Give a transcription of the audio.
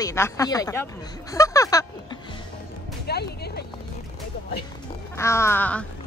年啊？ 2015，而家已經係22年啦，各位。啊！